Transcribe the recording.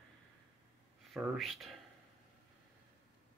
First.